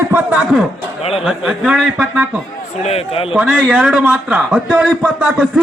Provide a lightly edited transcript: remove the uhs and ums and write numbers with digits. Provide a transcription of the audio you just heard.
24. 17-24. ಕೊನೆ ಎರಡು ಮಾತ್ರ. 17-24.